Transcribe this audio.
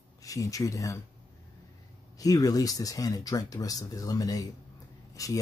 She entreated him. He released his hand and drank the rest of his lemonade. She